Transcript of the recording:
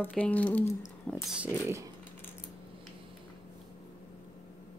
Let's see.